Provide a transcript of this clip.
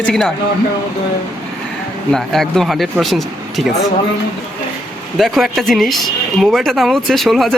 কি না? না, একদম 100% ঠিক আছে। দেখো একটা জিনিস, মোবাইলটার দাম হচ্ছে 16,000।